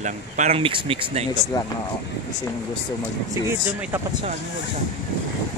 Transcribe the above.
Lang. Parang mix-mix na ito. Mix lang, oo. Sino gusto mag Sige, doon mo itapat sa ano, wag sa.